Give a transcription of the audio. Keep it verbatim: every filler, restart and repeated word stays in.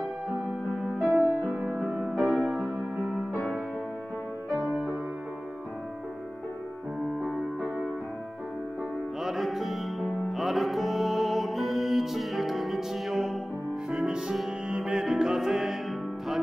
歩き歩こう道行く道を踏みしめる風。